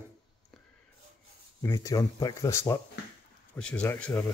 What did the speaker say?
We need to unpick this lip, which is actually a